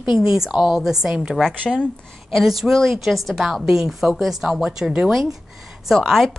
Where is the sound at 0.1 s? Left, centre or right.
Centre.